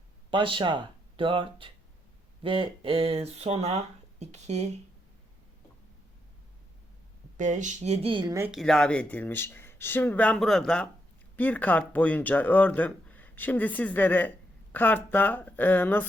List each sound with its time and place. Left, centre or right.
0.3 s speech: centre
7.3 s speech: right; by 8.5 s centre
8.5 s speech: centre